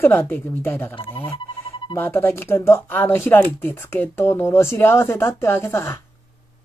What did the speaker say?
くなっていくみたいだからね。またたきくんとあのヒラリって助っ人を罵り合わせたってわけさ。